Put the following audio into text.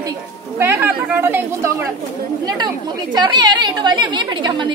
വേഗാത്ത കടലയും കുന്തവും കൂടെ. എന്നിട്ട് ചെറിയ ഇരയിട്ട് വലിയ മീൻ പിടിക്കാൻ വന്നു.